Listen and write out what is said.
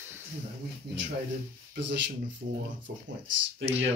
You know, we traded position for points. The